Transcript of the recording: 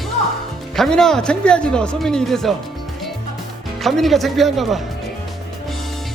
가민아, 창피하지 너. 소민이 이래서. 가민이가 창피한가 봐.